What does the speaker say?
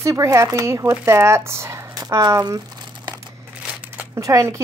Super happy with that. I'm trying to keep